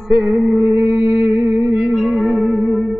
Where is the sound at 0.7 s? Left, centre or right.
Right.